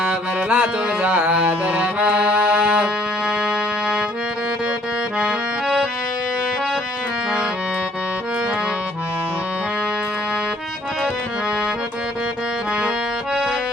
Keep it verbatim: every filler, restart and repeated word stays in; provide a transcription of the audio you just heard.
भरला तुझा दरबार.